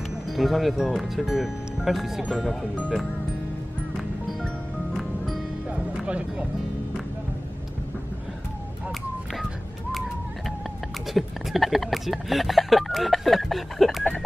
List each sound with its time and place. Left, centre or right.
0.3 s speech: centre
3.9 s music: centre
5.7 s music: centre
11.1 s speech: centre